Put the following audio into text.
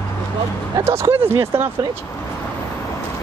É tuas coisas minhas, tá na frente.